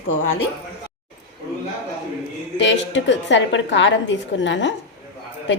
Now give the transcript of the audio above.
కోవాలి. టేస్ట్కు సరిపడి కారం తీసుకున్నాను.